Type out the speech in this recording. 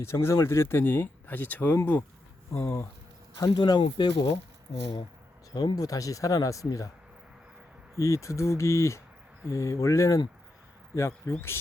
정성을 들였더니 다시 전부 한두 나무 빼고 전부 다시 살아났습니다. 이 두둑이 원래는 약